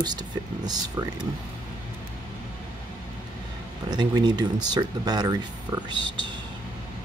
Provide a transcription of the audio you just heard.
To fit in this frame. But I think we need to insert the battery first.